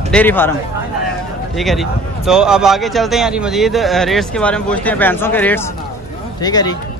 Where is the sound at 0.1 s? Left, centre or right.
Centre.